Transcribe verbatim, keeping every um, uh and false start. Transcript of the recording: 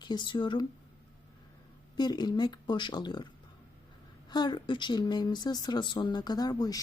Kesiyorum. Bir ilmek boş alıyorum. Her üç ilmeğimizi sıra sonuna kadar bu işlemi.